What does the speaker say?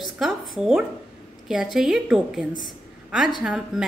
का 4 क्या चाहिए, टोकन्स। आज हम।